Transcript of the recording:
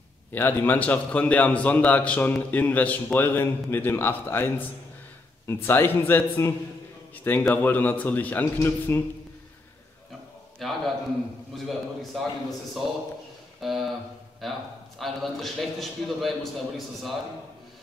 Ja, die Mannschaft konnte am Sonntag schon in Wäschenbeuren mit dem 8-1 ein Zeichen setzen. Ich denke, da wollte er natürlich anknüpfen. Ja, wir hatten, muss ich wirklich sagen, in der Saison das ein oder andere schlechte Spiel dabei, muss man wirklich so sagen.